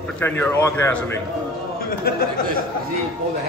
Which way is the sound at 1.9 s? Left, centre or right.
Left.